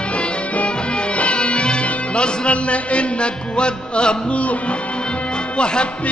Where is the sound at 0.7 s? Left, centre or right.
Left.